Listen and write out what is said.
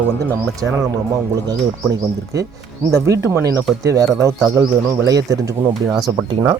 வந்து நம்ம சேனல் மூலமாக உங்களுக்காக விற்பனைக்கு வந்திருக்கு. இந்த வீட்டு மண்ணினை பற்றி வேறு ஏதாவது தகவல் வேணும், விலையை தெரிஞ்சுக்கணும் அப்படின்னு ஆசைப்பட்டீங்கன்னா.